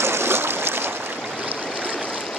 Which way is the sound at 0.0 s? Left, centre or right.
Right.